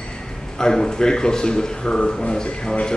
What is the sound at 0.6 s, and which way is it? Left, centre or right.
Speech, centre.